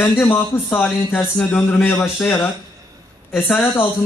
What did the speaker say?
Kendi makus talihini tersine döndürmeye başlayarak esaret altında.